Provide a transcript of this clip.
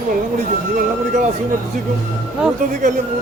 വെള്ളം കുടിക്കും. നീ വെള്ളം കുടിക്കാതെ അസുഖം വർദ്ധിച്ചിരിക്കും. മൂത്തത് കല്ല്.